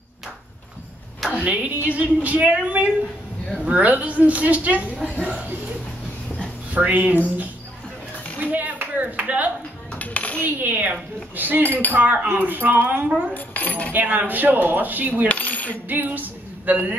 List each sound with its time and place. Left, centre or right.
1.3 s speech: right
6.7 s speech: right
8.4 s a sound: right
9.9 s dishes: left
10.4 s speech: right
11.6 s speech: left
11.9 s speech: right
13.3 s cutlery: left
13.9 s speech: right
15.2 s coin: left
15.9 s a sound: right